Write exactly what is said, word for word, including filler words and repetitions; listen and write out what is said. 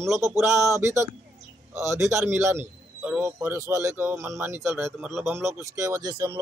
हम लोग को पूरा अभी तक अधिकार मिला नहीं और वो फॉरेस्ट वाले को मनमानी चल रहे थे, मतलब हम लोग उसके वजह से हम लोग।